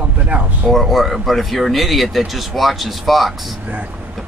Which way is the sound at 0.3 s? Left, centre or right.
Right.